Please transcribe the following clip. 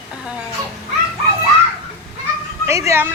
এই যে আমরা।